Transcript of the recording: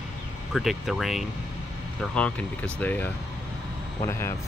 Predict the rain. They're honking because they want to have